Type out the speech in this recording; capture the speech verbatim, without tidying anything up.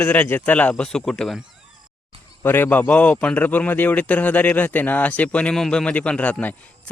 राज्य, चला बसू कुठं पण. अरे बाबा हो, पंढरपूरमध्ये एवढी तर रहदारी राहते ना, असे पुणे मुंबईमध्ये पण राहत नाही.